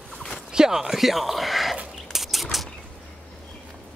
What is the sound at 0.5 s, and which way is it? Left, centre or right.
Speech, centre.